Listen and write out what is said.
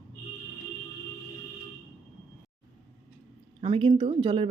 আমি কিন্তু জলের।